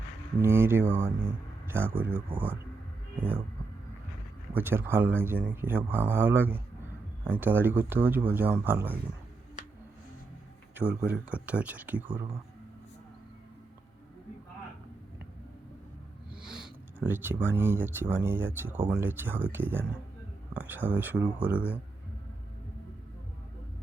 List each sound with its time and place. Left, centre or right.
0.4 s speech: centre
4.5 s speech: centre
10.8 s speech: centre
12.1 s speech: right
16.6 s speech: centre